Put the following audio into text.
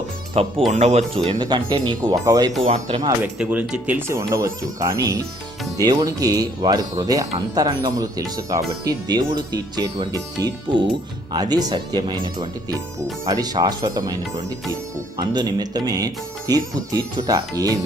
తప్పు ఉండవచ్చు, ఎందుకంటే నీకు ఒకవైపు మాత్రమే ఆ వ్యక్తి గురించి తెలిసి ఉండవచ్చు. కానీ దేవునికి వారి హృదయ అంతరంగములు తెలుసు కాబట్టి దేవుడు తీర్చేటువంటి తీర్పు అది సత్యమైనటువంటి తీర్పు, అది శాశ్వతమైనటువంటి తీర్పు. అందు నిమిత్తమే తీర్పు తీర్చుట ఏ